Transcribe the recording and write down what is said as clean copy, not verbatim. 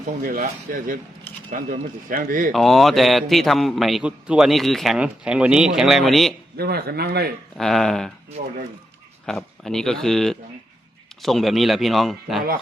ตรงนี้ละแค่เฮ็ดสารตัวมันสิแข็งดี อ๋อแต่ที่ทำใหม่ทุกวันนี้คือแข็งแข็งกว่านี้ แข็งแรงกว่านี้ เดี๋ยวมาขึ้นนั่งได้ อ่า เราเดิน ครับ อันนี้ก็คือทรงแบบนี้แหละพี่น้องนะ